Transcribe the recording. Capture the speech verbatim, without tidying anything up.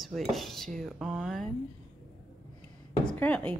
Switch to on. It's currently